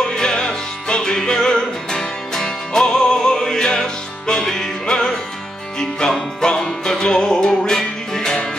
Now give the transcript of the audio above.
Yes, believer. Oh, yes, believer. He come from the glory.